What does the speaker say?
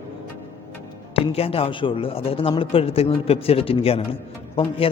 Tin ക്യാന്റെ ആവശ്യമുള്ളൂ. അതായത് നമ്മളിപ്പോൾ എടുത്തേക്കുന്നത് പെപ്സിയുടെ ടിൻ ക്യാനാണ്. അപ്പം.